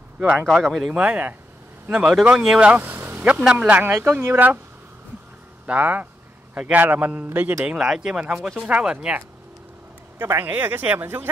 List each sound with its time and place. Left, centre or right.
0.7 s speech: centre
2.7 s speech: right
3.3 s speech: centre
5.7 s a man's voice: right
7.7 s speech: centre
10.1 s speech: right